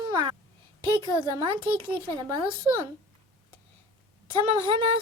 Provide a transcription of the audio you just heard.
Var. Peki o zaman teklifini bana sun. Tamam, hemen.